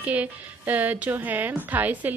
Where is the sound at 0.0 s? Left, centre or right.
Right.